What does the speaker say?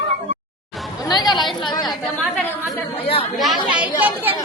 ఉన్నాయి కదా లైట్లు.